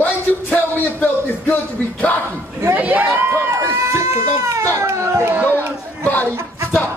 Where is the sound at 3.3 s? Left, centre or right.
Right.